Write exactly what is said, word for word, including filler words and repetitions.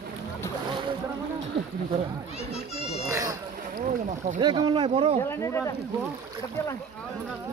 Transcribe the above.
এ কেমন ভাই বড়।